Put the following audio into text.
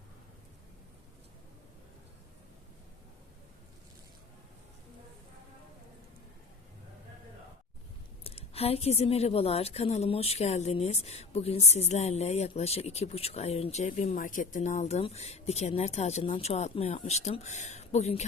Herkese merhabalar, kanalıma hoş geldiniz. Bugün sizlerle yaklaşık 2,5 ay önce bir marketten aldığım dikenler tacından çoğaltma yapmıştım. Bugünkü